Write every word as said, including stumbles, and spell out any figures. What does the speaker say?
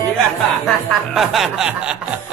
Yeah.